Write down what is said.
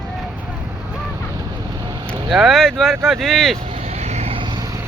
Jay Dwarkadhish.